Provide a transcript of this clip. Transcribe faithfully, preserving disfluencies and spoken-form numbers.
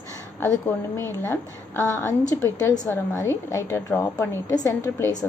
அதுக்கு ஒன்றுமே இல்லை, அஞ்சு பெட்டல்ஸ் வர மாதிரி லைட்டாக ட்ரா பண்ணிவிட்டு சென்டர் பிளேஸ்.